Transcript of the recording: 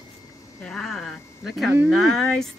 Yeah, look how nice.